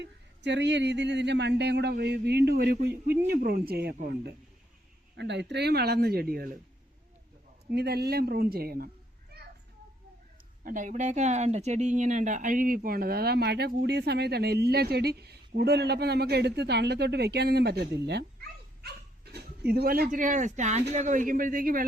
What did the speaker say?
ചെറിയ രീതിയിൽ ഇതിന്റെ മണ്ടയും കൂടെ വീണ്ടും ഒരു കുഞ്ഞു പ്രൂൺ ചെയ്യൊക്കെ ഉണ്ട്. കണ്ടോ, ഇത്രയും വളർന്ന ചെടികൾ. ഇനി ഇതെല്ലാം പ്രൂൺ ചെയ്യണം. കണ്ടോ, ഇവിടെയൊക്കെ കണ്ടോ ചെടി ഇങ്ങനെ ഉണ്ട് അഴുവി പോണത്. അതാ മഴ കൂടിയ സമയത്താണ്. എല്ലാ ചെടി കൂടുതലുള്ളപ്പോൾ നമുക്ക് എടുത്ത് തണലത്തോട്ട് വെക്കാനൊന്നും പറ്റത്തില്ല. ഇതുപോലെ ഇച്ചിരി സ്റ്റാൻഡിലൊക്കെ വയ്ക്കുമ്പോഴത്തേക്ക് വെള്ളം.